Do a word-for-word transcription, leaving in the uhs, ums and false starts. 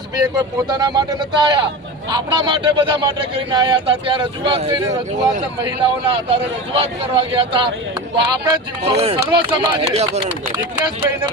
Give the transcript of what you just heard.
કોઈ પોતાના માટે નતા આયા, આપણા માટે, બધા માટે કરીને આયા હતા. ત્યાં રજૂઆત કરીને, રજૂઆત મહિલાઓના આધારે રજૂઆત કરવા ગયા હતા. તો આપણે જ સર્વ સમાજે જિજ્ઞેશભાઈને.